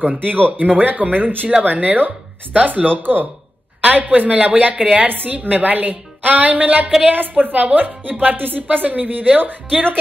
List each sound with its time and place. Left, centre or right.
0.2 s a woman's voice: right